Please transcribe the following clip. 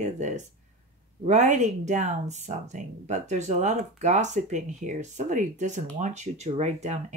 At this. Writing down something, but there's a lot of gossiping here. Somebody doesn't want you to write down